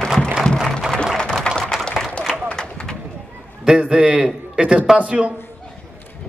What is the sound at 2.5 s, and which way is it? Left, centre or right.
Bird, centre.